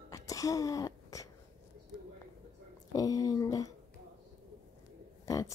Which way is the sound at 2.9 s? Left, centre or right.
Centre.